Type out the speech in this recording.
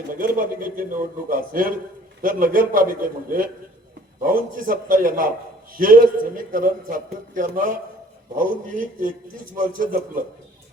नगरपालिकेची निवडणूक असेल तर नगरपालिकेमध्ये भाऊंची सत्ता येणार, हे समीकरण सातत्यानं भाऊंनी 31 वर्ष जपलं.